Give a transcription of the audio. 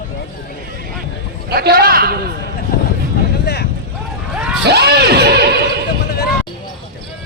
ఏయ్!